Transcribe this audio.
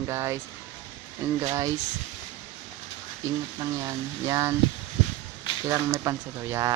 Guys. And guys, ingat lang yan. Yan. Kailangan may pansalo. Yan.